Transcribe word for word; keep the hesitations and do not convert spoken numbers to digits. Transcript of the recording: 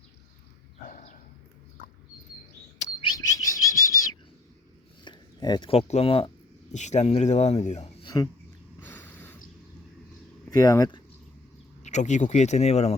Evet, koklama işlemleri devam ediyor. Kıyamet çok iyi koku yeteneği var ama.